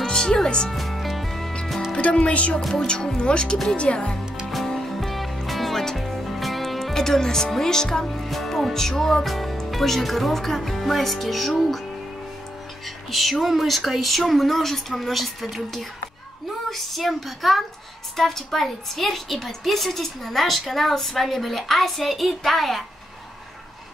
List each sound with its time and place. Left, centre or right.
0.0 s music: centre
0.7 s music: centre
2.0 s speech: left
4.5 s music: centre
6.9 s a woman's voice: centre
13.1 s a woman's voice: centre